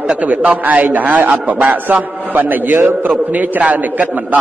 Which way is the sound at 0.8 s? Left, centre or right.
Right.